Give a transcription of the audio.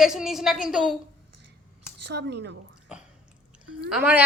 বেশি নিস না কিন্তু। সব নিয়ে নেবো। আমার।